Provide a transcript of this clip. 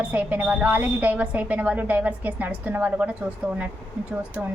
అయిపోయిన వాళ్ళు, already divorce అయిపోయిన వాళ్ళు, డైవర్స్ కేసు నడుస్తున్న వాళ్ళు కూడా చూస్తూ.